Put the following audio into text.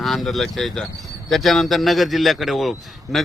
हा अंदाज लक्षात यायचा. त्याच्यानंतर नगर जिल्ह्याकडे वळू. नगर.